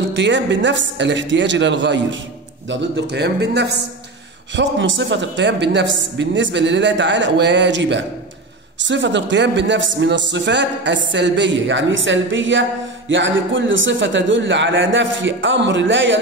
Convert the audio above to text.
القيام بالنفس الاحتياج إلى الغير، ده ضد القيام بالنفس. حكم صفة القيام بالنفس بالنسبة لله تعالى واجبة. صفة القيام بالنفس من الصفات السلبية. يعني سلبية؟ يعني كل صفة تدل على نفي أمر لا.